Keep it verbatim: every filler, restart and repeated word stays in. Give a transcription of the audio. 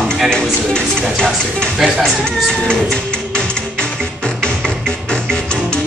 And it was a, it was a fantastic, fantastic experience.